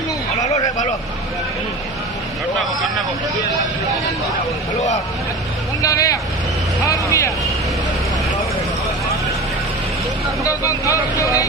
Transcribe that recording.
હાલો હાલો સાહેબ, હાલો. હાલો આ. 15 1 6 રૂપિયા, 1506 રૂપિયા.